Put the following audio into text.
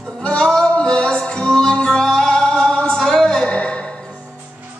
The loveless cooling grounds, hey.